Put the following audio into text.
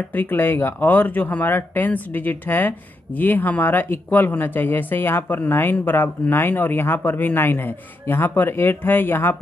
Trick लगेगा। और जो हमारा टेंस डिजिट है ये हमारा इक्वल होना चाहिए। जैसे यहाँ पर 9 बराबर 9 और यहाँ पर भी 9 है, यहाँ पर 8 है, यहाँ।